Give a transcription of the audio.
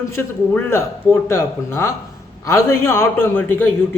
நிமிஷத்துக்கு உள்ளே போட்ட அப்படின்னா அதையும் ஆட்டோமேட்டிக்காக யூடியூப்.